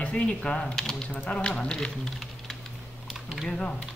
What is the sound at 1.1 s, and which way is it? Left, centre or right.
Speech, centre.